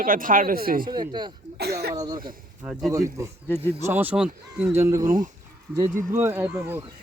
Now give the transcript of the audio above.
Third হয়েছে। আসলে একটা ইয়া করা দরকার। যে জিতবো, যে জিতবো। সমান সমান তিনজনের কোনো যে জিতবো এই পাবো।